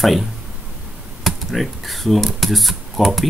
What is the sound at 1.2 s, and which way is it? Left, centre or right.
Speech, centre.